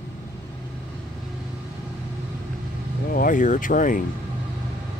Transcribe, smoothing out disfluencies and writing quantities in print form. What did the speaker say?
Oh, I hear a train.